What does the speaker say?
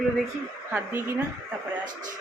দেখি হাত দিই কিনা, তারপরে আসছি।